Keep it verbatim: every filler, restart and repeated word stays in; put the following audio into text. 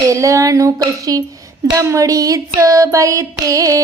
तेल आणू कशी, दमडीचं बाई ते.